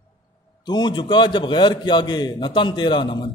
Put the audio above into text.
توں جھکا جب غیر کے آگے، نہ تن تیرا نہ من۔